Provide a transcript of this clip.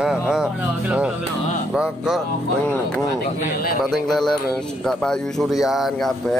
Rokok. Pating kleler gak payu surian kabeh.